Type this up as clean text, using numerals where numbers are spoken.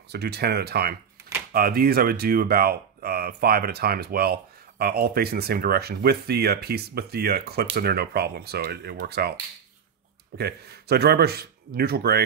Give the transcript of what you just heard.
So do 10 at a time. These I would do about 5 at a time as well, all facing the same direction with the clips in there, no problem. So it works out. Okay, so I drybrush neutral gray.